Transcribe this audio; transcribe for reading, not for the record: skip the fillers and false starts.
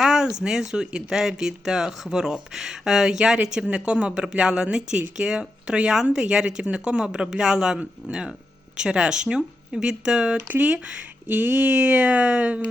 Знизу іде від хвороб. Я рятівником обробляла не тільки троянди, я рятівником обробляла черешню від тлі і.